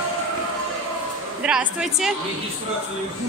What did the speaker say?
Здравствуйте.